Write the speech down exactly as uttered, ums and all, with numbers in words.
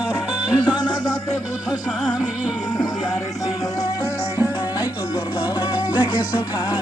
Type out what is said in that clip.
জানাজাতে বোধ শামিল হইয়ার ছিল। তাই তো গর্ব দেখে।